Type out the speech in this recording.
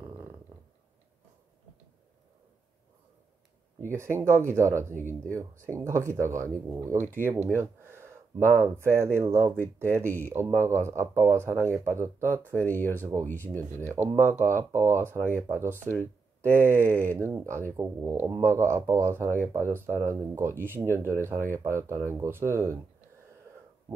이게 생각이다라는 얘기인데요. 생각이다가 아니고 여기 뒤에 보면 Mom fell in love with daddy. 엄마가 아빠와 사랑에 빠졌다. 20 years ago. 20년 전에. 엄마가 아빠와 사랑에 빠졌을 때는 아닐 거고 엄마가 아빠와 사랑에 빠졌다라는 것, 20년 전에 사랑에 빠졌다는 것은.